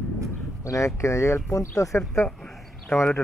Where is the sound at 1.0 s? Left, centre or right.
Left.